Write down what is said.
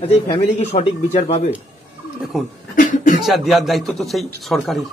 আচ্ছা, এই ফ্যামিলি কি সঠিক বিচার পাবে? দেখুন, বিচার দেওয়ার দায়িত্ব তো সেই সরকারের।